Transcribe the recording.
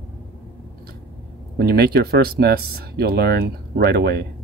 When you make your first mess, you'll learn right away.